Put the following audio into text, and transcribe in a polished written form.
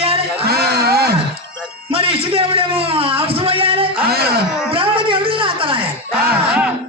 మరి ఇష్టదేవుడేమో అవసరం అయ్యాలి, బ్రహ్మదేవుడు రాత రాయాలి.